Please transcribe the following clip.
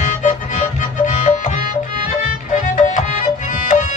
(no speech)